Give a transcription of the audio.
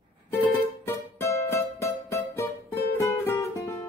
(no speech)